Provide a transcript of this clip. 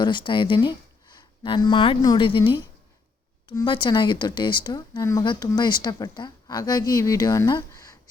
ತೋರಿಸ್ತಾ ಇದ್ದೀನಿ. ನಾನು ಮಾಡಿ ನೋಡಿದ್ದೀನಿ, ತುಂಬ ಚೆನ್ನಾಗಿತ್ತು ಟೇಸ್ಟು. ನನ್ನ ಮಗ ತುಂಬ ಇಷ್ಟಪಟ್ಟ. ಹಾಗಾಗಿ ಈ ವಿಡಿಯೋನ.